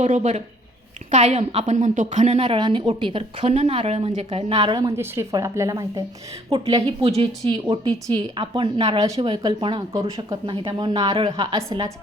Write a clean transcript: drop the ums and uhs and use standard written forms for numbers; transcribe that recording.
बरोबर कायम आपण म्हणतो खण नारळाने ओटी, तर खण नारळ म्हणजे काय? नारळ म्हणजे श्रीफळ, आपल्याला माहीत आहे. कुठल्याही पूजेची ओटीची आपण नारळाशिवाय कल्पना करू शकत नाही, त्यामुळे नारळ हा असलाच.